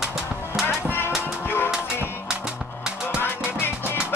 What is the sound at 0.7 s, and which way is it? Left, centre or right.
Music, left.